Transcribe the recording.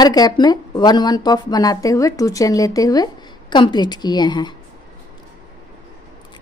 हर gap में 1 1 puff बनाते हुए 2 चेन लेते हुए कंप्लीट किए हैं।